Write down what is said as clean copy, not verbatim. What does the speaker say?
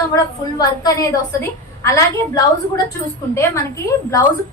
కూడా full work అనేది వస్తుంది. అలాగే బ్లౌజ్ కూడా చూసుకుంటే మనకి బ్లౌజ్.